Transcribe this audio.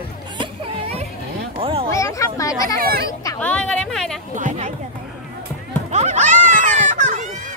Ủa đâu rồi? Thấp mà cái đó cậu. Ơi, coi em hai nè.